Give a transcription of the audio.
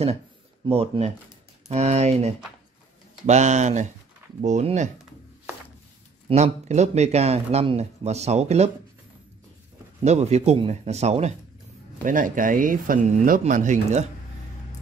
Này, 1 này, 2 này, 3 này, 4 này, 5 cái lớp meca 5 này và 6 cái lớp ở phía cùng này là 6 này. Với lại cái phần lớp màn hình nữa.